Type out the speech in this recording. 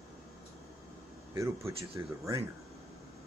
It'll put you through the ringer.